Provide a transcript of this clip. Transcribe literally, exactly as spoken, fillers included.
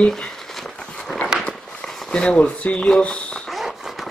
Tiene bolsillos.